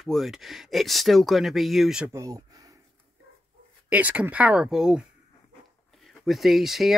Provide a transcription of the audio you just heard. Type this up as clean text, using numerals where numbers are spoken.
Wood. It's still going to be usable. It's comparable with these here.